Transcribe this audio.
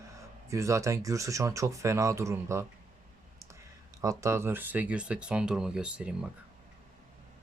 Zaten Gürsu şu an çok fena durumda. Hatta dur size Gürsu'daki son durumu göstereyim bak.